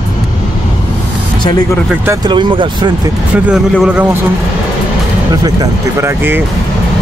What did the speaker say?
Chaleco reflectante, lo mismo que al frente. Al frente también le colocamos un reflectante para que